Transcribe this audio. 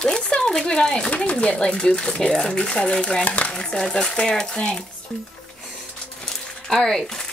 At least I don't think we got any, we didn't get like duplicates of each other's or anything, so it's a fair thing. All right.